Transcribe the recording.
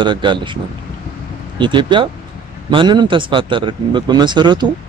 ትዘረጋለች ነው። ኢትዮጵያ ማንንም ተስፋ አታደርግም። በመሰረቱ።